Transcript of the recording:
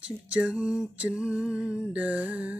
ចិញ្ចឹងចិន្តា។